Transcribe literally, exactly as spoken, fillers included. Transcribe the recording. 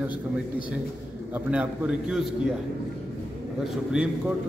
उस कमेटी से अपने आप को रिक्यूज़ किया है। अगर सुप्रीम कोर्ट।